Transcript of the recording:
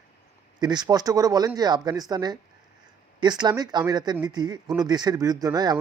তিনি স্পষ্ট করে বলেন যে আফগানিস্তানে ইসলামিক আমিরাতের নীতি কোনো দেশের বিরুদ্ধে নয়।